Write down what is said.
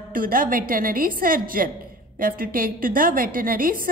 To the veterinary surgeon. We have to take to the veterinary